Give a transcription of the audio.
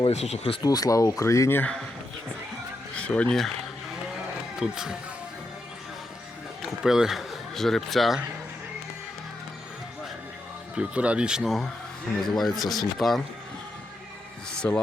Слава Ісусу Христу, слава Україні! Сьогодні тут купили жеребця півторарічного, називається Султан, з села.